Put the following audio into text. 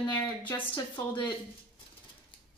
In there just to fold it.